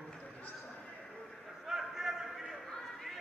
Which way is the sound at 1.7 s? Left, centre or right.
Centre.